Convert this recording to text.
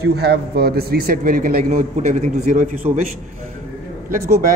You have this reset where you can, like, put everything to zero if you so wish. Let's go back.